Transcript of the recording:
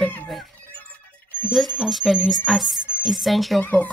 bitwidth. These hash values are essential for